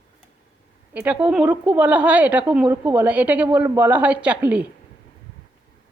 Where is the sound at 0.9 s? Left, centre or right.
Centre.